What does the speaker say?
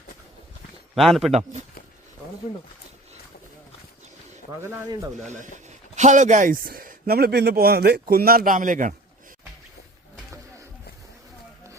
ആനപ്പിണ്ടം. Hello guys, നമ്മളിപ്പോൾ ഇന്ന് പോകുന്നത് കുന്നാർ ഡാമിലേക്കാണ്.